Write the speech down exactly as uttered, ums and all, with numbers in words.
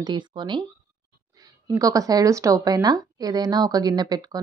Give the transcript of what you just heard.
తీసుకొని ఇంకొక side stove పైన ఏదైనా ఒక గిన్నె పెట్టుకొని.